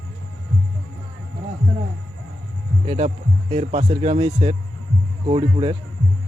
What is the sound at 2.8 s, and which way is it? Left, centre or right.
A man's voice, right.